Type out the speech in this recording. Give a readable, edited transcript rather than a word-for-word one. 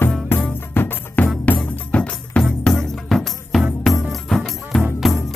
(no speech)